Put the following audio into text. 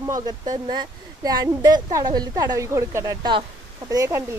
മുഖത്തൊന്ന് രണ്ട് തടവൽ തടവി കൊടുക്കണം കേട്ടോ. അപ്പോൾ ഇതേ കണ്ടില്ലേ.